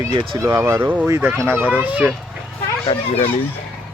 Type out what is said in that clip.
গিয়েছিল আবারও। ওই দেখেন আবারও সে কাঠবিড়ালি।